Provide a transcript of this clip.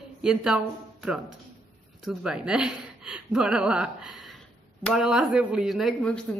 E então, pronto, tudo bem, né? Bora lá. Bora lá ser feliz, né? Como eu costumo.